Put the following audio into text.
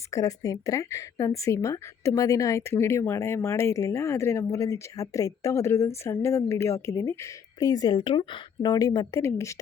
ನಮಸ್ಕಾರ ಸ್ನೇಹಿತರೆ, ನಾನು ಸೀಮಾ. ತುಂಬ ದಿನ ಆಯಿತು ವೀಡಿಯೋ ಮಾಡೇ ಇರಲಿಲ್ಲ. ಆದರೆ ನಮ್ಮೂರಲ್ಲಿ ಜಾತ್ರೆ ಇತ್ತು, ಅದರದ್ದೊಂದು ಸಣ್ಣದೊಂದು ವೀಡಿಯೋ ಹಾಕಿದ್ದೀನಿ. ಪ್ಲೀಸ್ ಎಲ್ಲರೂ ನೋಡಿ ಮತ್ತು ನಿಮ್ಗೆ ಇಷ್ಟ.